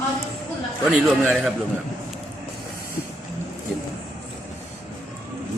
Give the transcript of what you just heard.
ตัวนี้ลวกเนื้อเลยครับลวกเนื้อ กิน